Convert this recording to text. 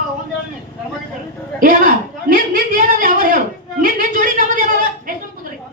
ಏನ ನಿಂದ ಏನದ ಯಾವ ಹೇಳು. ನಿನ್ ಜೋಡಿ ನಮ್ಮದು ಏನದ? ಎಷ್ಟು ಕುಂದ್ರಿ.